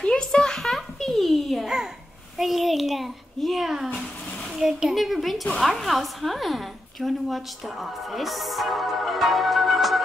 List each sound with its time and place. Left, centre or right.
0.0 s a sound: centre
0.6 s babbling: centre
2.3 s a child's voice: centre